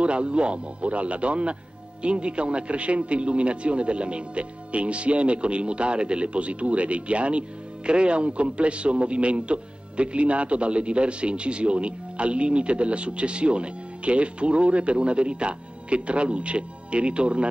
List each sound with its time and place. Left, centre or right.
0.0 s speech: right